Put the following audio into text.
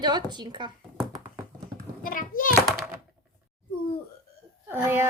Do odcinka. Dobra, jej! A ja.